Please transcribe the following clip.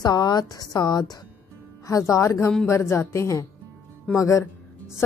साथ साथ हजार गम भर जाते हैं, मगर।